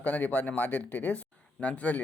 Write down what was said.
ನಿಪಾದನೆ ಮಾಡಿರ್ತೀರಿ. ನಂತರದಲ್ಲಿ.